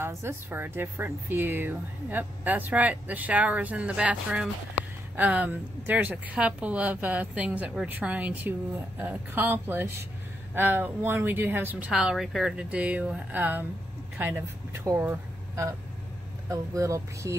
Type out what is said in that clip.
How's this for a different view? Yep, that's right. The shower's in the bathroom. There's a couple of things that we're trying to accomplish. One, we do have some tile repair to do. Kind of tore up a little piece.